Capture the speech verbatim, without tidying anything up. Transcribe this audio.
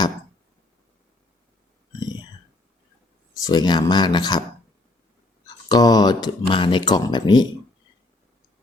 สวยงามมากนะครับ ก็มาในกล่องแบบนี้